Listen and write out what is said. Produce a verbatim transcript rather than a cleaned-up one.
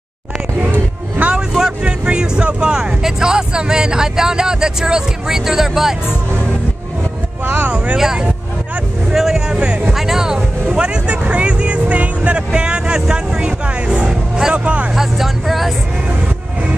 Like, how has Warped been for you so far? It's awesome, and I found out that turtles can breathe through their butts. Wow, really? Yeah. That's really epic. I know. What is the craziest thing that a fan has done for you guys has, so far? Has done for us?